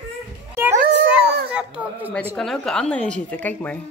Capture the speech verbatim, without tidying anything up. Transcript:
Ik heb hetzelfde poppetje. Maar er kan ook een ander in zitten, kijk maar.